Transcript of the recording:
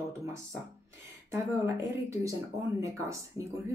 Joutumassa. Tämä voi olla erityisen onnekas niin kuin.